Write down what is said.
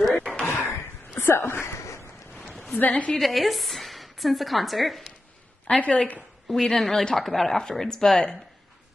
So, it's been a few days since the concert. I feel like we didn't really talk about it afterwards, but